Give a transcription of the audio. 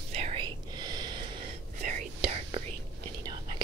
Very, very dark green. And you know what?